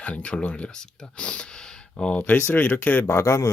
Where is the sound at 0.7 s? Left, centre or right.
Left.